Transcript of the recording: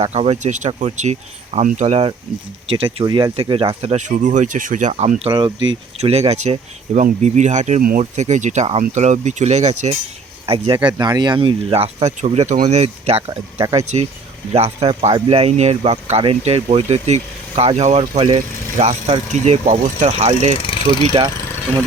দেখাবার চেষ্টা করছি। আমতলার যেটা চড়িয়াল থেকে রাস্তাটা শুরু হয়েছে সোজা আমতলার অবধি চলে গেছে এবং বিবিরহাটের মোড় থেকে যেটা আমতলা অবধি চলে গেছে। এক জায়গায় দাঁড়িয়ে আমি রাস্তার ছবিটা তোমাদের দেখাচ্ছি। রাস্তায় পাইপ লাইনের বা কারেন্টের বৈদ্যুতিক কাজ হওয়ার ফলে রাস্তার কী যে অবস্থার হালের ছবিটা তোমাদের।